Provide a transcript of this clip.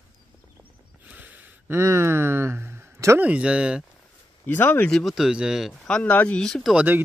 저는 이제 2, 3일 뒤부터 이제 한낮이 20도가 되기.